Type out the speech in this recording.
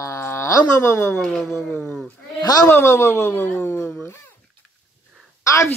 आमामामामामामामा। आमामामामामामामा।